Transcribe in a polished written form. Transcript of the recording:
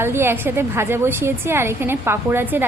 দিয়ে একসাথে ভাজা বসিয়েছি, আর এখানে পাঁপড় আছে।